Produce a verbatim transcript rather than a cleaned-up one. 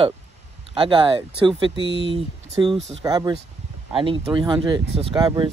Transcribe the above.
I got two fifty-two subscribers. I need three hundred subscribers.